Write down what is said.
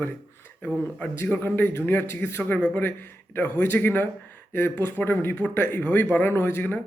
এবং আরজিকর কাণ্ডে জুনিয়র চিকিৎসকের ব্যাপারে এটা হয়েছে কি না, পোস্টমর্টম রিপোর্টটা এইভাবেই বানানো হয়েছে কি না।